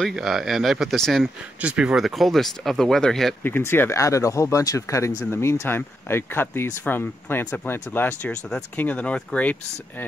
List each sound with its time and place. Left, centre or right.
0.1 s speech: centre
1.6 s speech: centre
3.4 s speech: left
3.9 s speech: left
8.3 s speech: centre
8.7 s speech: left